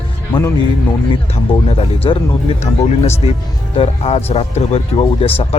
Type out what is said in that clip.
म्हणून ही नोंदणी थांबवण्यात आली. जर नोंदणी थांबवली नसती तर आज रात्रभर किंवा उद्या सकाळ.